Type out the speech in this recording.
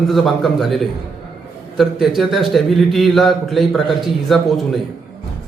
बांधकाम झालेलं आहे, तर त्याच्या त्या स्टॅबिलिटीला कुठल्याही प्रकारची इजा पोहोचू नये.